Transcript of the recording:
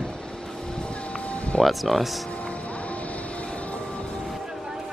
Well, that's nice.